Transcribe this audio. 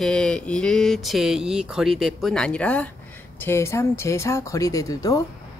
제1, 제2 걸이대뿐 아니라 제3, 제4 걸이대들도